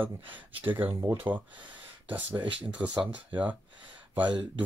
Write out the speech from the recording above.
Einen stärkeren Motor. Das wäre echt interessant, ja, weil du